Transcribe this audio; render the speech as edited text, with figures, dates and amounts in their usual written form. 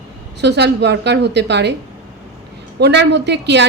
Social worker হতে পারে। ওনার মধ্যে কেয়ার।